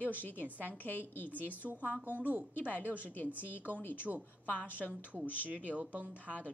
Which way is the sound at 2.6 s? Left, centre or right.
Left.